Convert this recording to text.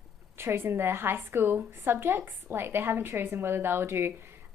chosen their high school subjects. Like, they haven't chosen whether they'll do